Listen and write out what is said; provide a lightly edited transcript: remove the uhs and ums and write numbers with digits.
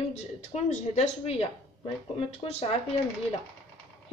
تكون مجهده شوية، ما تكونش عافية مهيله.